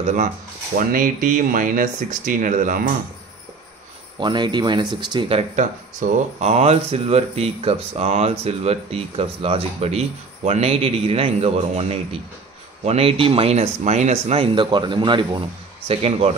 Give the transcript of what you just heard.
எழுதலாம்? 180 மைனஸ் 60ன்னு எழுதலாமா? 180 மைனஸ் 60 கரெக்டாக? So all silver tea cups, all silver tea cups logic படி 180 டிகிரினா இங்கே வரும் 180. 180 மைனஸ், மைனஸ்னால் இந்த குவார்டர் முன்னாடி போகணும், செகண்ட் குவார்டர்.